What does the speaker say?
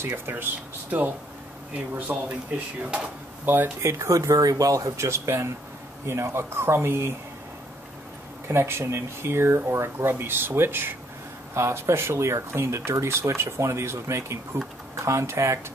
See if there's still a resolving issue, but it could very well have just been, you know, a crummy connection in here or a grubby switch, especially our clean to dirty switch. If one of these was making poop contact.